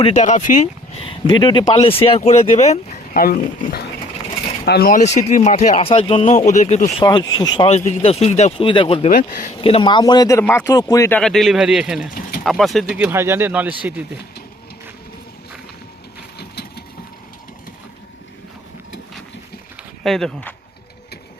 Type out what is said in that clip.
20 টাকা ফি। ভিডিওটি পারলে শেয়ার করে দেবেন। আর আর নলেজ সিটি মাঠে আসার জন্য ওদেরকে একটু সহযোগিতা সুবিধা করে দেবেন। কিন্তু মা বোনেদের মাত্র 20 টাকা ডেলিভারি এখানে আব্বাস সিদ্দিকী ভাইজানের নলেজ সিটিতে। এই দেখুন।